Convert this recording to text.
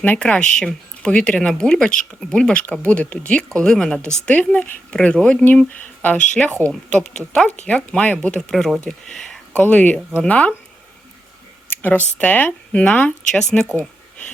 Найкраще повітряна бульбашка буде тоді, коли вона достигне природнім шляхом, тобто так, як має бути в природі, коли вона росте на часнику.